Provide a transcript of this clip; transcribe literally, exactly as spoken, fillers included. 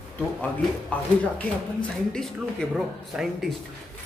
तो आगे आगे जाके अपन साइंटिस्ट लोग है ब्रो, साइंटिस्ट।